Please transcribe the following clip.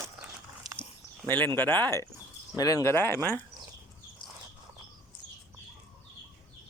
ไม่เล่นก็ได้ ไม่เล่นก็ได้มะ